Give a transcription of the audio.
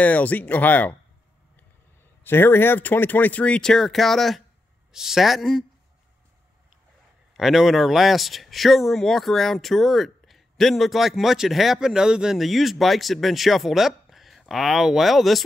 Eaton, Ohio. So here we have 2023 Terracotta Satin. I know in our last showroom walk-around tour, it didn't look like much had happened other than the used bikes had been shuffled up. Well, this